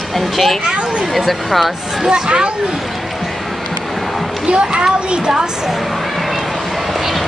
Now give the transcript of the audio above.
And Jake is across the street. You're Allie Dawson.